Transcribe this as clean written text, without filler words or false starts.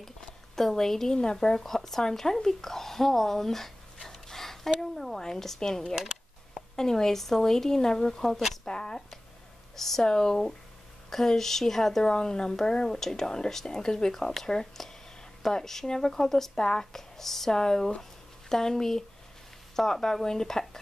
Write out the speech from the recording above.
The lady never called. Sorry, I'm trying to be calm. I don't know why, I'm just being weird. Anyways, the lady never called us back. So, because she had the wrong number, which I don't understand because we called her. But she never called us back. So then we thought about going to Petco.